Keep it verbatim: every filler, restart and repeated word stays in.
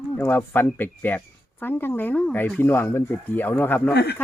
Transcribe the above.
ยังว่าฝันแปลก ฝันจังไดเนาะ ๆไก่พี่น้องมันไปตีเอาเนาะครับเนาะ